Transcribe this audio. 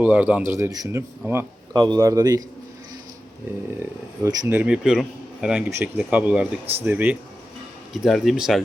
Kablolardandır diye düşündüm ama kablolarda değil. Ölçümlerimi yapıyorum. Herhangi bir şekilde kablolardaki kısa devreyi giderdiğimiz halde.